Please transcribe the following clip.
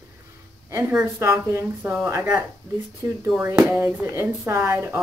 In her stocking, so I got these two Dory eggs, and inside